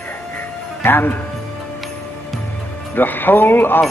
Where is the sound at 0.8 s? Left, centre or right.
Left.